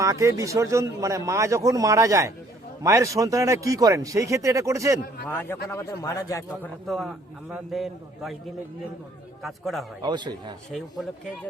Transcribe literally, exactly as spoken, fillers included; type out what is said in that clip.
মাকে বিসর্জন মানে মা যখন মারা যায়, মায়ের সন্তানেরা কি করেন, সেই ক্ষেত্রে এটা করেছেন? মা যখন আমাদের মারা যায় তখন তো আমাদের দশ দিনের দিন কাজ করা হয়। অবশ্যই, হ্যাঁ। সেই উপলক্ষে যে।